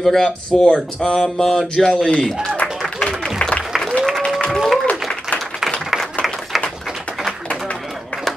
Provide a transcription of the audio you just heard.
It up for Tom Mongelli.